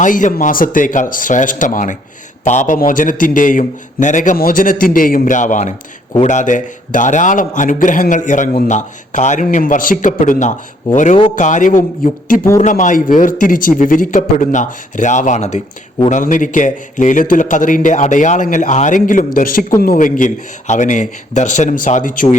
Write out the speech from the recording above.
1000 മാസത്തേക്കാൾ ശ്രേഷ്ഠമാണ്. പാപമോചനത്തിന്റെയും നരകമോചനത്തിന്റെയും രാവാണ്. കൂടാതെ ധാരാളം അനുഗ്രഹങ്ങൾ ഇറങ്ങുന്ന, കാരുണ്യം വർഷിക്കപ്പെടുന്ന, ഓരോ കാര്യവും യുക്തിപൂർണമായി വേർതിരിച്ച് വിവരിക്കപ്പെടുന്ന രാവാണത്. ഉണർന്നിരിക്കെ ലൈലത്തുൽ ഖദറിന്റെ അടയാളങ്ങൾ ആരെങ്കിലും ദർശിക്കുന്നുവെങ്കിൽ അവനെ ദർശനം സാധിച്ചു.